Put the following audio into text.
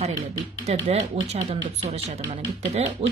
Qaranglar, bittada o'chadimi deb so'rashadi. Mana bittada.